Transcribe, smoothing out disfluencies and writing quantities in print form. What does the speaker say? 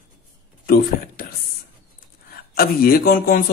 Two factors. अब ये कौन कौन से?